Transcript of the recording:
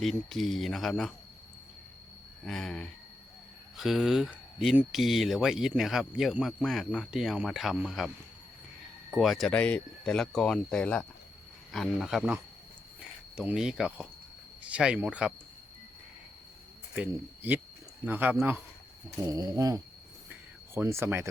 ดินกี่นะครับเนาะ คือดินกี่หรือว่าอิฐเนี่ยครับ เยอะมากๆเนาะ ตี้เอามาทำครับ กว่าจะได้แต่ละก้อนแต่ละอันนะครับเนาะ ตรงนี้ก็ใช่หมดครับ เป๋นอิฐนะครับเนาะ โอ้โห คนสมัยแต่